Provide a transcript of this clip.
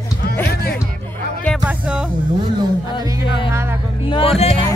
¿Qué pasó? Ando bien enojada conmigo. No. ¿Por qué?